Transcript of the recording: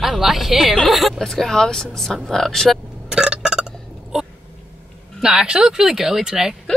I like him. Let's go harvest some sunflowers. Should I? No, I actually look really girly today.